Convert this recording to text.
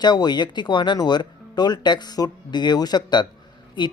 वैयक्तिक वाहनांवर toll tax सूट घेऊ शकतात.